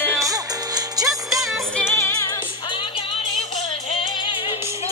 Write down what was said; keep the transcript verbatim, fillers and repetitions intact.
Just stand still. I got it well in hand.